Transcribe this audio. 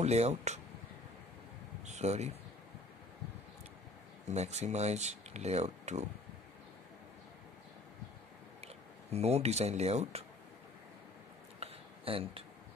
Layout, sorry, maximize layout to no design layout, and